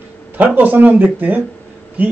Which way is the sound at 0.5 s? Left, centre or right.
Right.